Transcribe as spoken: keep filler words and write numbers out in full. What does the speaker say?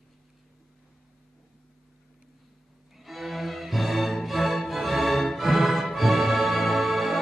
(no speech)